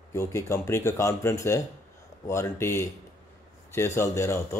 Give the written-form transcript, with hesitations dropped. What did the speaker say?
क्योंकि कंपनी का कॉन्फिडेंस है, वारंटी 6 साल दे रहा हो तो।